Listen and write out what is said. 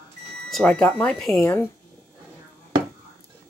So I got my pan.